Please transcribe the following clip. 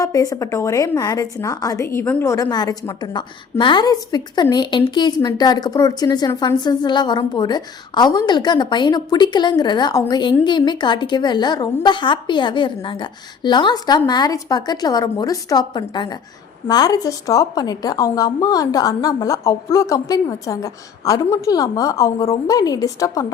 பேசப்பட்ட ஒரே மேரேஜ்னால் அது இவங்களோட மேரேஜ் மட்டும்தான். மேரேஜ் ஃபிக்ஸ் பண்ணி என்கேஜ்மெண்ட்டு, அதுக்கப்புறம் ஒரு சின்ன சின்ன ஃபங்க்ஷன்ஸ் எல்லாம் வரும்போது அவங்களுக்கு அந்த பையனை பிடிக்கலங்கிறத அவங்க எங்கேயுமே காட்டிக்கவே இல்லை. ரொம்ப ஹாப்பியாகவே இருந்தாங்க. லாஸ்ட்டாக மேரேஜ் பக்கத்தில் வரும்போது ஸ்டாப் பண்ணிட்டாங்க. மேரேஜை ஸ்டாப் பண்ணிவிட்டு அவங்க அம்மா அண்ட் அண்ணா மேலே அவ்வளோ கம்ப்ளைண்ட் வச்சாங்க. அது மட்டும் இல்லாமல் அவங்க ரொம்ப என்னை டிஸ்டர்ப் பண்ணுறாங்க.